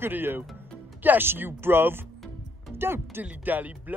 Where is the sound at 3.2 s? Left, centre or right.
Right.